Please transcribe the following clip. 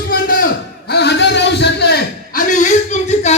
मंडळ हजर राहू शकले आणि हीच तुमची.